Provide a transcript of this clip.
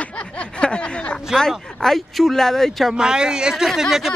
Ay, ay, chulada de chamaca. Ay, es que tenía que